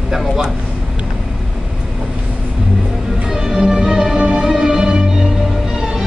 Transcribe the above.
Demo 1.